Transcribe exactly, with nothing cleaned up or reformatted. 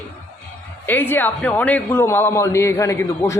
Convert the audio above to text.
এই যে আপনি অনেকগুলো মালামাল নিয়ে এখানে কিন্তু বসে।